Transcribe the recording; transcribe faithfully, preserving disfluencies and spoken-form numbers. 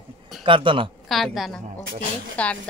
কারদানা। কারদানা, ওকে, কারদানা।